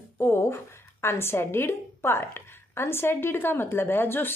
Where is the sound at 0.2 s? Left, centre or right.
Left.